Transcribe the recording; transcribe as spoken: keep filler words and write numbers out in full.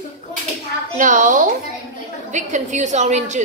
No. Vic confused orange juice.